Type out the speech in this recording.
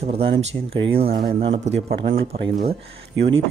പ്രദാനം ചെയ്യാൻ കഴിയുന്നതാണ് എന്നാണ് പുതിയ പഠനങ്ങൾ പറയുന്നത്. യോനി.